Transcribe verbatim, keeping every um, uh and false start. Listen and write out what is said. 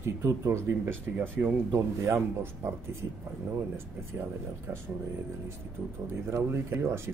Institutos de investigación donde ambos participan, ¿no? En especial en el caso de, del Instituto de Hidráulica, así.